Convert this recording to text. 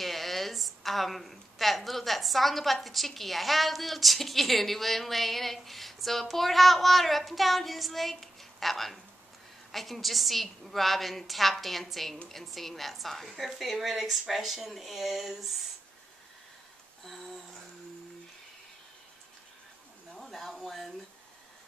Is that song about the chickie. I had a little chickie and he wouldn't lay an egg, so I poured hot water up and down his leg. That one. I can just see Robin tap dancing and singing that song. Her favorite expression is, I don't know that one.